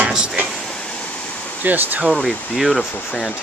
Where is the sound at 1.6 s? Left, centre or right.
Right.